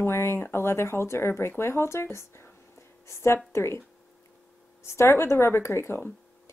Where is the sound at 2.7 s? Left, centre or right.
Left.